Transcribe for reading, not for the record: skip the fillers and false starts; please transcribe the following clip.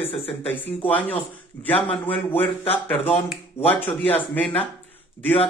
65 años, ya Manuel Huerta, perdón, Huacho Díaz Mena, dio a